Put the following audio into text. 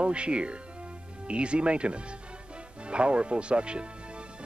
Low shear, easy maintenance, powerful suction.